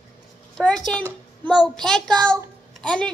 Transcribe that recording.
Person, Morpeko,